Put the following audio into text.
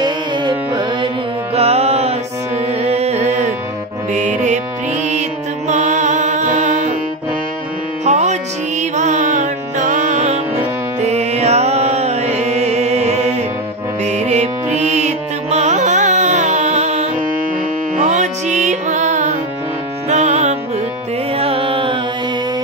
परगास मेरे प्रीतमा, हो जीवा नाम ते आए मेरे प्रीतमा, हो जीवा नाम ते आए।